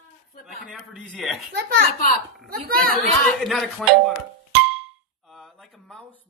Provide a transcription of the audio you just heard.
Like an aphrodisiac. Flip up. Flip up. Flip up. Not a clam, but like a mouse.